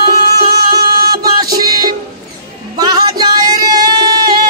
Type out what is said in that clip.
বাঁশি বাজায় রে।